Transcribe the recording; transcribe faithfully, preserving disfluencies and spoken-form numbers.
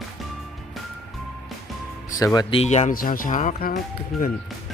สวัสดียามเช้าๆครับเพื่อน